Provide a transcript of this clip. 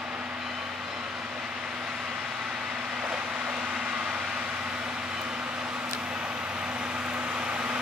(no speech)